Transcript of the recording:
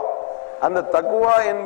அந்த தக்வா.